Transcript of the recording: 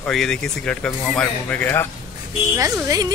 और ये देखिए सिगरेट का धुआं हमारे मुंह में गया। मैं सोचा।